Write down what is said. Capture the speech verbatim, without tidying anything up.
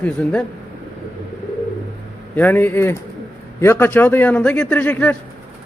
Yüzünden. Yani e, ya kaçağı da yanında getirecekler.